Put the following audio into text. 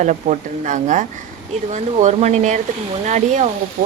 போட்டிருந்தாங்க. இது வந்து 1 மணி நேரத்துக்கு முன்னாடியே அவங்க.